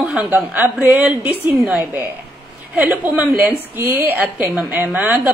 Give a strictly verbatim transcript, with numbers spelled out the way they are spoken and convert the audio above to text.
Hanggang Abril labing-walo. Hello po, Ma'am Lensky at kay Ma'am Emma.